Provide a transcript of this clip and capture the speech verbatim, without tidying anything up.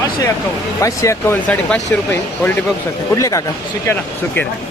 पाचशे एक्कावन्न. पाचशे एक्कावन्न, साडेपाचशे रुपये. क्वालिटी बघू शकता. कुठले काका? सुकेना. सुकेर.